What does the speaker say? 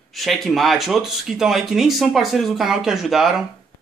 Checkmate, outros que estão aí que nem são parceiros do canal que ajudaram.